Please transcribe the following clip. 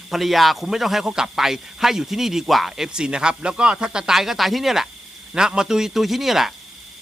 ภรรยาคุณไม่ต้องให้เขากลับไปให้อยู่ที่นี่ดีกว่า FC นะครับแล้วก็ถ้าจะตายก็ตายที่นี่แหละนะมาตุยตุยที่นี่แหละ